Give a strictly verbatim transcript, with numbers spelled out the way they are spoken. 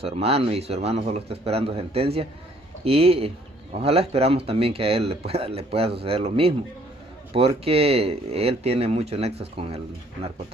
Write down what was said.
Su hermano, y su hermano solo está esperando sentencia, y ojalá esperamos también que a él le pueda, le pueda suceder lo mismo, porque él tiene muchos nexos con el narcotráfico.